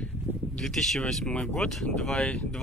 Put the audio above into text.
2008 год, 2.2.